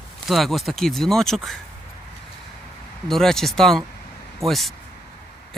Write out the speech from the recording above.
Так, ось такий дзвіночок. До речі, стан ось.